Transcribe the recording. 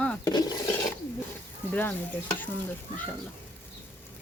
গ্রান হইতেছে সুন্দর, মাশাআল্লাহ।